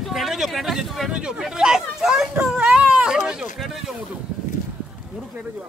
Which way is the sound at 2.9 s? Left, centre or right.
Centre.